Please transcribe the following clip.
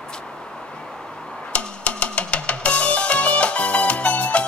(no speech)